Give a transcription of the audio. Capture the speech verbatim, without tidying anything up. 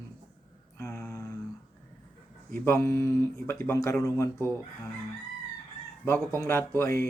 uh, ibang iba't ibang karunungan po. Uh, bago pong lahat po ay